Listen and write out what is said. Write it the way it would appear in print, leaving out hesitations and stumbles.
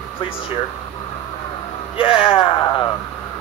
Please cheer. Yeah!